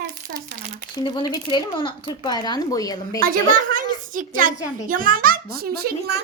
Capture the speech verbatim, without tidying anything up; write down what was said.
Susarsan ama. Şimdi bunu bitirelim, onu Türk bayrağını boyayalım. Bekle. Acaba hangisi çıkacak? Vereceğim, bekle. Yaman bak, şimşek Bak, bak, ne.